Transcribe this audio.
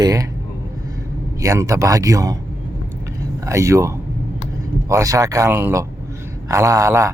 ఎంత భాగ్యం. అయ్యో, వర్షాకాలంలో అలా అలా.